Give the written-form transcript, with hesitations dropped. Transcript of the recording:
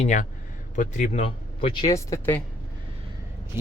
Потрібно почистити.